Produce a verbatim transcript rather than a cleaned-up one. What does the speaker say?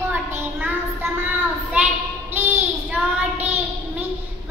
Got a mouse. The mouse said, "Please don't eat me."